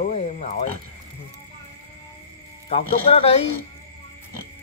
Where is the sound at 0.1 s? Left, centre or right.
Left.